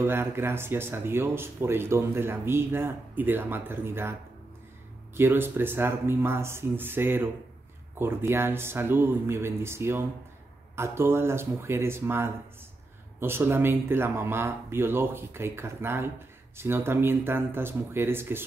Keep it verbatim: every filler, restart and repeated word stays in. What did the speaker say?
Dar gracias a Dios por el don de la vida y de la maternidad. Quiero expresar mi más sincero, cordial saludo y mi bendición a todas las mujeres madres, no solamente la mamá biológica y carnal, sino también tantas mujeres que son.